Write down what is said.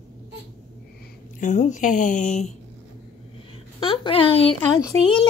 Okay. All right. I'll see you